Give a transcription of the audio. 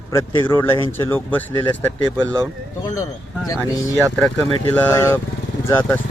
प्रत्येक रोडला ह्यांचे लोक बसलेले असतात टेबल लावून आणि ही यात्रा कमिटीला जात असते.